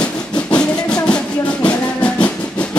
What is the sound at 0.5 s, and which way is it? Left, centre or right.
Music, centre.